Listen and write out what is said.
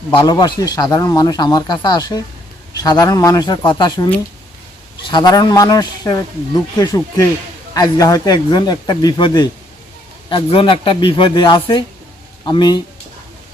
ভালোবাসি। সাধারণ মানুষ আমার কাছে আসে, সাধারণ মানুষের কথা শুনি, সাধারণ মানুষের দুঃখে সুখে। আজকে হয়তো একজন একটা বিপদে আছে, আমি।